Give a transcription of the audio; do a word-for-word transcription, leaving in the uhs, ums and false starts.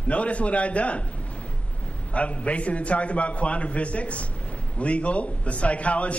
Notice what I've done. I've basically talked about quantum physics, legal, the psychology.